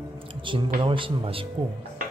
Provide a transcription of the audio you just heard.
진보다 훨씬 맛있고.